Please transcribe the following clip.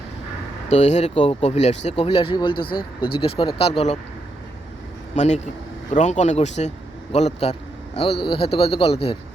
তো এর কপিল আসছে, কপিল আসি বলতেছে, জিজ্ঞেস করে কার গলত, মানে রং কনে করছে, গলত কার? হয়তো গলত হের।